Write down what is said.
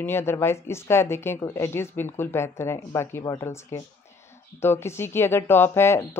नहीं, अदरवाइज़ इसका देखें एजेस बिल्कुल बेहतर हैं बाकी बॉटल्स के। तो किसी की अगर टॉप है।